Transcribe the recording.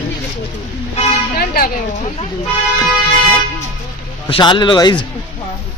प्रसाद ले लो गाइस।